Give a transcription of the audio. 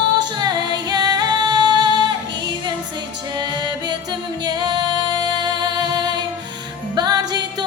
Je i więcej ciebie, tym mniej. Bardziej.